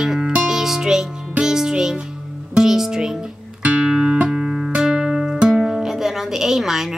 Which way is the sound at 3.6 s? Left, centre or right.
Right.